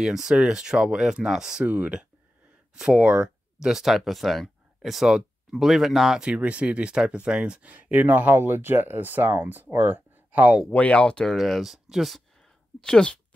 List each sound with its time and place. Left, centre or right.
0.0 s speech: centre
2.7 s speech: centre
3.6 s speech: centre
6.2 s speech: right
7.6 s speech: right
8.5 s speech: right
10.7 s speech: left
11.3 s speech: centre
12.4 s a sound: centre